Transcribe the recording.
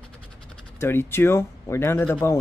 32. We're down to the bone.